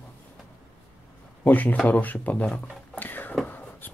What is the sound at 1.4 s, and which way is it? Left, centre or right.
A man's voice, left.